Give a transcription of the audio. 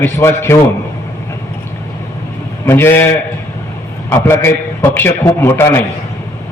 विश्वास ठेवून, म्हणजे आपला काही पक्ष खूप मोठा नाही.